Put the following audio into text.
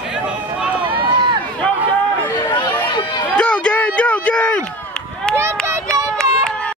Go, Gabe! Go, Gabe!